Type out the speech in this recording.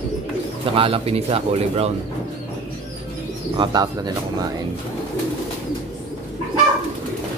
Isa nga lang pinisa, kulay brown. Makatapos lang nila kumain.